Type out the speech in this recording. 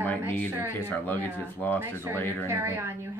Might need in case our luggage gets lost or delayed or anything. You